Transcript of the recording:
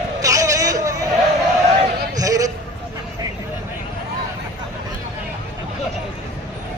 काय होईल? खैर.